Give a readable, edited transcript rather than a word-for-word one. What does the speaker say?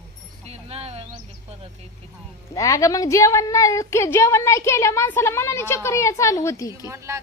ती नाही बाई म्हणली परत येते. अगं मग जेवण नाही केल्या माणसाला मनाने चक्कर या चालू होती की. म्हणला.